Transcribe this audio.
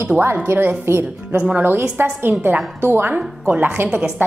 Habitual, quiero decir, los monologuistas interactúan con la gente que está